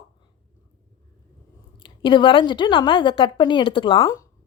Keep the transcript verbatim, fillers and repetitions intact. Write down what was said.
இது வரைஞ்சிட்டு நம்ம இதை கட் பண்ணி எடுத்துக்கலாம்.